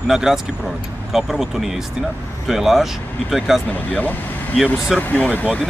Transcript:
Na gradski proračun. Kao prvo, to nije istina, to je laž i to je kazneno djelo, jer u srpnju ove godine